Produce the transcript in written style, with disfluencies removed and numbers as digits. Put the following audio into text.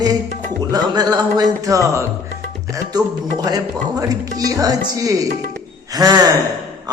খোলামেলা হয়ে থাক, এত ভয় পাওয়ার কি আছে? হ্যাঁ।